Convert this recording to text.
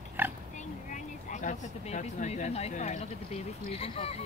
Thing around his Look at the babies moving now, Look at the babies moving.